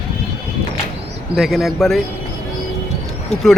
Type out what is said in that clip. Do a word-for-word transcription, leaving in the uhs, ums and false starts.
দেখেন একবারে উপরে।